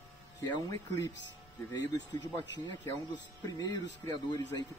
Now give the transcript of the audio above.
Que é um Eclipse, que veio do Estúdio Botinha, que é um dos primeiros criadores aí que